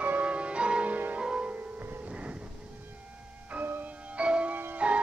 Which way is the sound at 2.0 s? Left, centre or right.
Right.